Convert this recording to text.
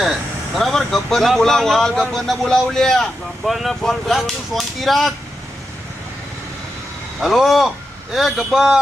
બરાબર, ગબ્બર ને બોલાવો હાલ, ગબ્બર ને બોલાવું લે. ગબ્બરને ફોન રાખ, તું શાંતિ રાખ. હલો, એ ગબ્બર.